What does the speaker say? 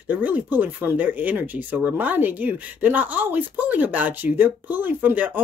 They're really pulling from their energy. So reminding you, they're not always pulling about you. They're pulling from their own.